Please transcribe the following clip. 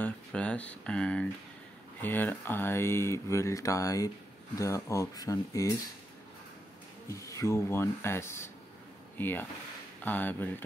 Press, and here I will type the option is U1S. Yeah, I will.